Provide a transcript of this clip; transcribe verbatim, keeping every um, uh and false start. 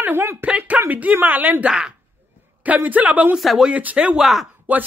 Ne ho mpɛ ka me din ma Linda. Kevin Taylor bɛhu sɛ wɔyɛ kyewa a.